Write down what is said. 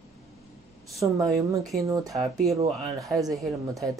ثم يمكن التعبير عن هذه المتتالية.